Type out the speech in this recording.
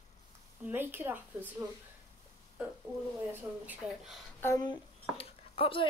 Make it up as long, all the way as long as you go. Update.